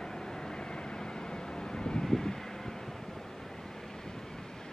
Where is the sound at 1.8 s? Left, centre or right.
Left.